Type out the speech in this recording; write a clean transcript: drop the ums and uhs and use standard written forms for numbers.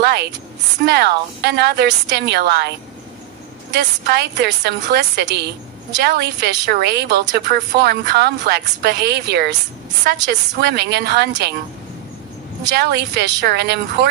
Light, smell, and other stimuli. Despite their simplicity, jellyfish are able to perform complex behaviors, such as swimming and hunting. Jellyfish are an important